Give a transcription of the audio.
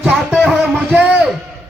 चाहते हो मुझे?